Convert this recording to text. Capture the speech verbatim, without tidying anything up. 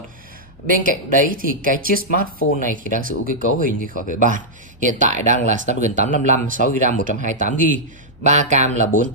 Bên cạnh đấy thì cái chiếc smartphone này thì đang sở hữu cái cấu hình thì khỏi phải bàn. Hiện tại đang là Snapdragon tám năm lăm, sáu gi ga bai RAM, một trăm hai mươi tám gi ga bai, ba cam là bốn.